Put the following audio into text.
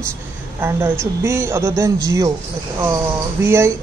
And it should be other than Jio, like VI.